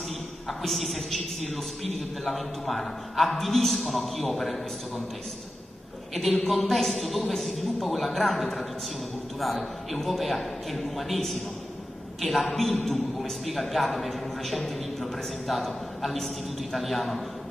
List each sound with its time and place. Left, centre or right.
0.5 s a man's voice: centre
6.1 s a man's voice: centre